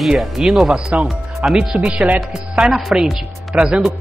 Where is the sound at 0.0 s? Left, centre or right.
Centre.